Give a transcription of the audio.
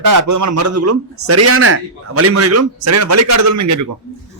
அற்புதமான மருந்துகளும் சரியான வழிமுறைகளும் சரியான வழிகாட்டுதலும் இங்க இருக்கும்.